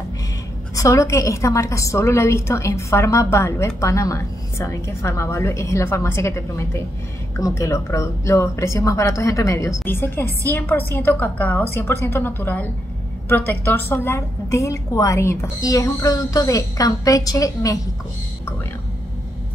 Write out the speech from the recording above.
Solo que esta marca solo la he visto en Farmavalue, Panamá. Saben que Farmavalue es la farmacia que te promete como que los precios más baratos en remedios. Dice que es 100% cacao, 100% natural, protector solar del 40. Y es un producto de Campeche, México. Vean.